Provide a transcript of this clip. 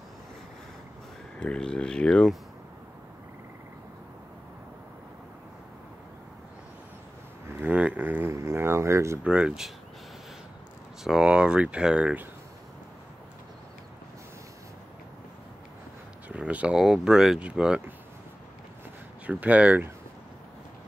Here's the view. Alright, and now here's the bridge. It's all repaired. So it's an old bridge, but it's repaired.